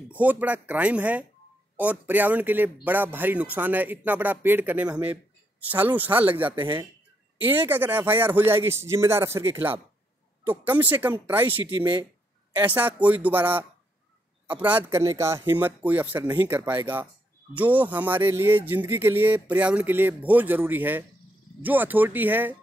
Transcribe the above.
बहुत बड़ा क्राइम है और पर्यावरण के लिए बड़ा भारी नुकसान है। इतना बड़ा पेड़ करने में हमें सालों साल लग जाते हैं। एक अगर एफआईआर हो जाएगी जिम्मेदार अफसर के खिलाफ तो कम से कम ट्राई सिटी में ऐसा कोई दोबारा अपराध करने का हिम्मत कोई अफसर नहीं कर पाएगा, जो हमारे लिए ज़िंदगी के लिए, पर्यावरण के लिए बहुत ज़रूरी है। जो अथॉरिटी है।